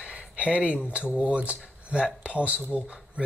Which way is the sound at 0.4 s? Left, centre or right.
Right.